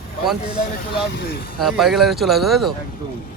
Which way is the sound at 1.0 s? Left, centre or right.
Left.